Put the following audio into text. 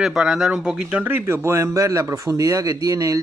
Para andar un poquito en ripio, pueden ver la profundidad que tiene el